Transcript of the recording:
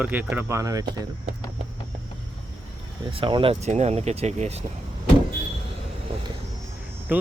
వరకు ఎక్కడ బాగా పెట్టలేరు. సౌండ్ వచ్చింది, అందుకే చెక్ చేసిన. ఓకే.